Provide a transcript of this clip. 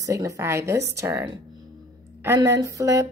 Signify this turn. And then flip.